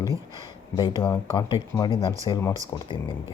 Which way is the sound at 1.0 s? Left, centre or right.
Centre.